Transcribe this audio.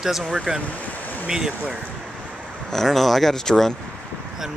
Doesn't work on media player. I don't know. I got it to run. On